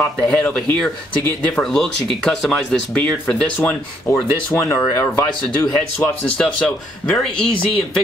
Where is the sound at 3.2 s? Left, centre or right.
Centre.